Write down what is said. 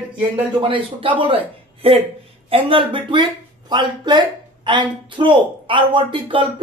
ये एंगल जो बना इसको क्या बोल रहा है? Head. Angle between fault plane and throw or vertical.